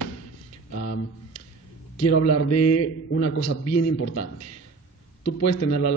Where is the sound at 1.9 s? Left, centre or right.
Left.